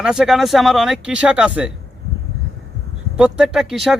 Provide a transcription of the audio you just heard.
কানাচে কানাচে আমার অনেক কৃষক আছে, প্রত্যেকটা কৃষক।